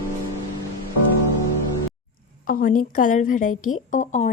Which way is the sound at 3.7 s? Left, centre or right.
Left.